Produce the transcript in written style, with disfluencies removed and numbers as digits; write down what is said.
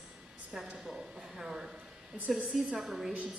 spectacle of power. And so to see its operations